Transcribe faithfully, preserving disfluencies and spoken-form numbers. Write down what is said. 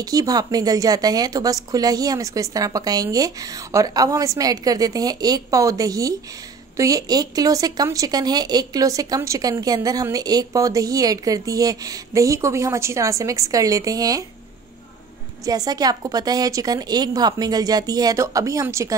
एक ही भाप में गल जाता है, तो बस खुला ही हम इसको इस तरह पकाएंगे। और अब हम इसमें ऐड कर देते हैं एक पाव दही। तो ये एक किलो से कम चिकन है, एक किलो से कम चिकन के अंदर हमने एक पाव दही ऐड कर दी है। दही को भी हम अच्छी तरह से मिक्स कर लेते हैं। जैसा कि आपको पता है चिकन एक भाप में गल जाती है, तो अभी हम चिकन।